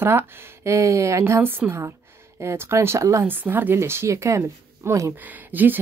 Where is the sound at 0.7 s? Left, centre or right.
Right.